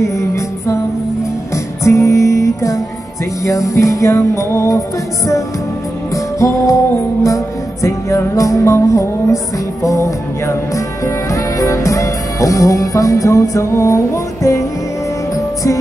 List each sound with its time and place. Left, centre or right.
0.0 s music: left
1.9 s music: left
6.4 s music: left